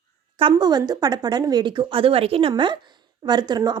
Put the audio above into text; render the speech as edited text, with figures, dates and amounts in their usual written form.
கம்பு வந்து படபடன்னு வெடிக்கும். அது வரைக்கும் நம்ம வறுத்துடணும்.